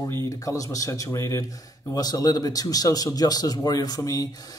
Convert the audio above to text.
The colors were saturated. It was a little bit too social justice warrior for me.